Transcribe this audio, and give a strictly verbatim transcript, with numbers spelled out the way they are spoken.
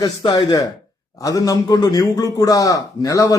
ಕಚ್ತಾ ಇದೆ. ಅದನ್ನ ನಂಬ್ಕೊಂಡು ನೀವುಗಳು ಕೂಡ ನೆಲವನ್ನ.